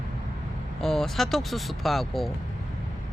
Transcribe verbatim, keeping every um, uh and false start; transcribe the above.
어, 사톡스 슈퍼하고.